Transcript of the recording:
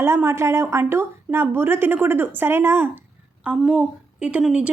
అలా మాట్లాడావు అంటూ నా బుర్ర తినకూడదు, సరేనా? అమ్మో, ఇతను నిజం.